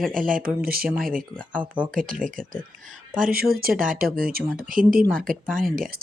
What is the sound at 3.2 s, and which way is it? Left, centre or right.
Speech, right.